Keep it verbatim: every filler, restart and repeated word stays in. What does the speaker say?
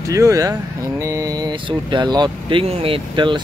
Video ya, ini sudah loading middle.